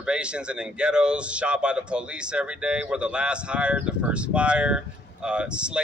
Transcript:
Reservations and in ghettos, shot by the police every day. We're the last hired, the first fired, slaves.